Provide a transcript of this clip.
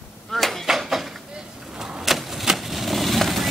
3.